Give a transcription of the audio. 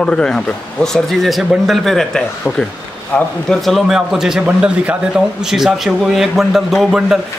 Order का है यहाँ पे? वो सर जी जैसे बंडल पे रहता है। ओके। आप उधर चलो, मैं आपको जैसे बंडल दिखा देता हूँ, उस हिसाब से वो एक बंडल, दो बंडल।